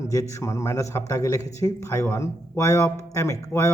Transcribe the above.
Z সমান minus হাফটাকে লিখেছি phi one Y of M Y.